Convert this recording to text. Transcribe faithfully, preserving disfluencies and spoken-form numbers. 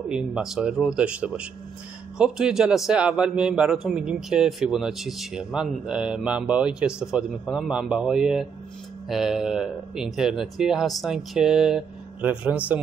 این مسائل رو داشته باشه. خب، توی جلسه اول میایم براتون می‌گیم که فیبوناچی چیه. من منبعایی که استفاده می‌کنم منبع های اینترنتی هستن که reference.